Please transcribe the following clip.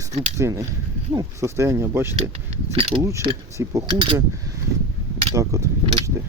Струбцини. Ну, состояние, бачите, ці получше, ці похуже. Так от, бачите.